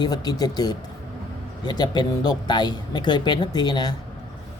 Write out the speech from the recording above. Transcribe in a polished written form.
ว่ากินจะจืด เดี๋ยวจะเป็นโรคไตไม่เคยเป็นสักทีนะ